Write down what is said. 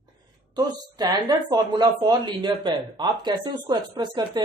तो standard formula for linear pair आप कैसे उसको एक्सप्रेस करते हैं?